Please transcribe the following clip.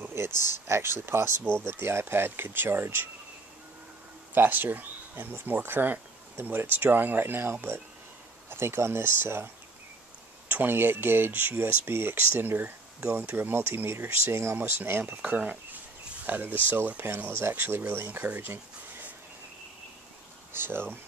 It's actually possible that the iPad could charge faster and with more current than what it's drawing right now, but I think on this 28 gauge USB extender going through a multimeter, seeing almost an amp of current out of this solar panel is actually really encouraging. So